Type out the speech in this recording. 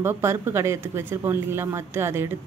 நம்ம பருப்பு கடையத்துக்கு வச்சுருப்போம் இல்லைங்களா மத்து, அதை எடுத்து.